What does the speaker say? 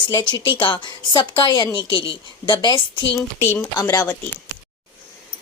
असल्याची टीका सपकाळ यांनी केली. The best thing team, Amravati.